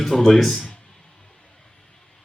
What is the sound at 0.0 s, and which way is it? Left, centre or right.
Speech, centre.